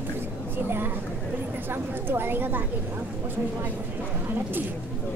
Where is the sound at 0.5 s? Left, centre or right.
Right.